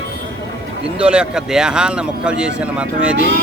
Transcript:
హిందువుల యొక్క దేహాలను ముక్కలు చేసిన మతం ఏది?